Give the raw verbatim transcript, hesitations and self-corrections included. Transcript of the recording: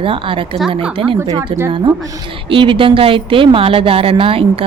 ఆ రకంగానైతే నేను పెడుతున్నాను. ఈ విధంగా అయితే మాలధారణ ఇంకా.